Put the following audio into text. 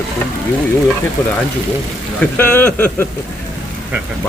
요 옆에 거는 안 주고.